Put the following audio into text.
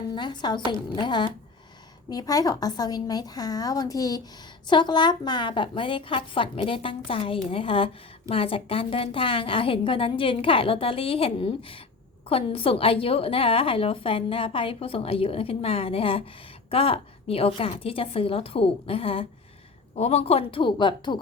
นะชาวสิงห์นะคะ มีไพ่ของอัศวินไม้เท้าบางทีโชคลาภมาแบบไม่ได้คาดฝันไม่ได้ตั้งใจนะคะ มาจากการเดินทางเห็นคนนั้นยืนขายลอตเตอรี่เห็น คนสูงอายุนะคะ Hierophant นะคะไพ่ผู้สูงอายุขึ้นมานะคะ ก็มีโอกาสที่จะซื้อแล้วถูกนะคะ โอ้บางคนถูกแบบถูก